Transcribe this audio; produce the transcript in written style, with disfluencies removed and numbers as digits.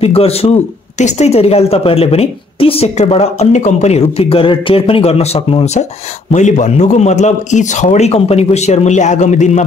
Pick गर्छु, त्यस्तै तरिकाले तपाईहरुले पनि ती सेक्टरबाट अन्य कम्पनीहरू पिक गरेर ट्रेड पनि गर्न सक्नुहुन्छ। मैले भन्नुको मतलब यी छवटै कम्पनीको सेयर मूल्य आगामी दिनमा।